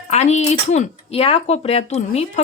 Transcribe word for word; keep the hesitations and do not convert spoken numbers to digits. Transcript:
आणि इथून या कोपऱ्यातून मी फक्त.